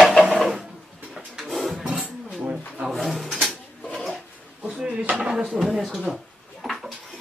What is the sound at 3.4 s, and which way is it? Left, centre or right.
Drawer open or close, centre.